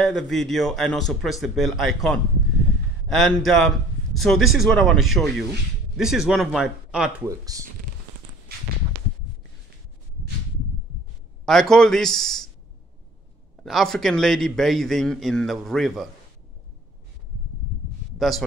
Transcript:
The video and also press the bell icon. And so this is what I want to show you. This is one of my artworks. I call this an African lady bathing in the river. That's what